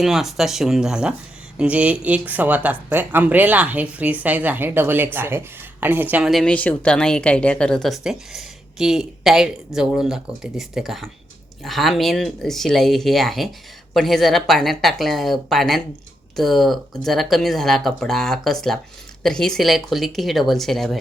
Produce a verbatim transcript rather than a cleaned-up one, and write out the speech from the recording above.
तीन वाजता शिवून झालं, म्हणजे एक सव्वा तास. तर अम्ब्रेला आहे, फ्री साईज आहे, डबल एक्स आहे. आणि ह्याच्यामध्ये मी शिवताना एक आयडिया करत असते की टाईट जवळून दाखवते, दिसते का? हा हा मेन शिलाई हे आहे, पण हे जरा पाण्यात टाकल्या, पाण्यात जरा कमी झाला कपडा कसला, तर ही शिलाई खोलली की ही डबल शिलाई भेट.